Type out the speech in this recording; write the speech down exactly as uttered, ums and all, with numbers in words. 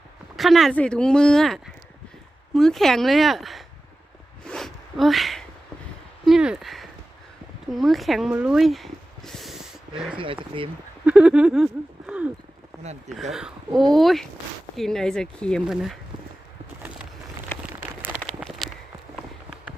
ขนาดใส่ถุงมืออะมือแข็งเลยอะโอ้ย เนี่ย ถุงมือแข็งหมดเลย นี่คือไอศครีม นั่นกินก็ โอ้ย กินไอศครีมพะนะ